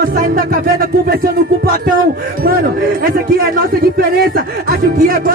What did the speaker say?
Saindo da caverna conversando com Platão. Mano, essa aqui é a nossa diferença. Acho que agora.